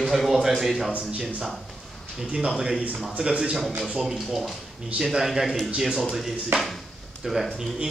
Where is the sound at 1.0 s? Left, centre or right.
Right.